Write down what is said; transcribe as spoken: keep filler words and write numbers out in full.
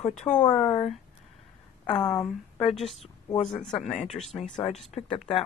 Couture, um, but it just wasn't something that interests me, so I just picked up that.